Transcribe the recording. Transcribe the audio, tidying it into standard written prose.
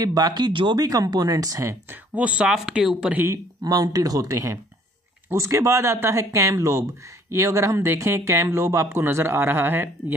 बाकी जो भी कंपोनेंट्स हैं वो शाफ्ट के ऊपर ही माउंटेड होते हैं। उसके बाद आता है कैम लोब। ये अगर हम देखें कैम लोब आपको नज़र आ रहा है।